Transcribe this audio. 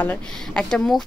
Colour, একটা move.